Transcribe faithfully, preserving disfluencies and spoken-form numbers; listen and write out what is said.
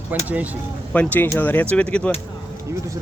पंच्याऐंशी. पंच्याऐंशी हजार. ह्याचं वेत किती? ही दुसरी.